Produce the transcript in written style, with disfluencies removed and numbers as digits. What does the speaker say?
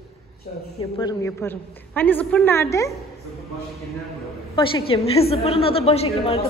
Yaparım yaparım. Hani zıpır nerede? Başhekim. Zıpırın adı başhekim arkadaşlar.